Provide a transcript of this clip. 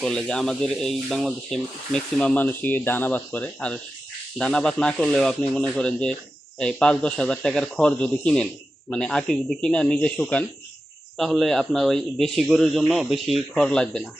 করলে যে আমাদের এই বাংলাদেশে ম্যাক্সিমাম মানুষই দানা ভাত করে, আর দানা ভাত না করলেও আপনি মনে করেন যে এই 5-10 হাজার টাকার খড় যদি কিনেন, মানে আটি যদি কিনে নিজে শুকান, তাহলে আপনার ওই দেশি গরুর জন্য বেশি খড় লাগবে না।